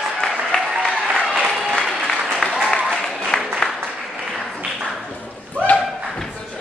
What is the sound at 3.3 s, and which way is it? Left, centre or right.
Applause, centre.